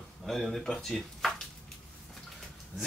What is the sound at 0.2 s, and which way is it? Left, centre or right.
Speech, centre.